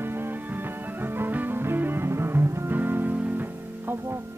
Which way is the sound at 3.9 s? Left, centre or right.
Right.